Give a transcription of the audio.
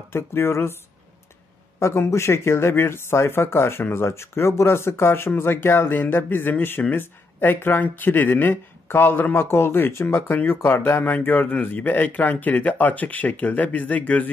Tıklıyoruz. Bakın bu şekilde bir sayfa karşımıza çıkıyor. Burası karşımıza geldiğinde bizim işimiz ekran kilidini kaldırmak olduğu için bakın yukarıda hemen gördüğünüz gibi ekran kilidi açık şekilde bizde gözüküyor.